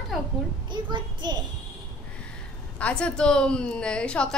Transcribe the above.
ঠাকুর কি করছে? আচ্ছা, তো সকাল।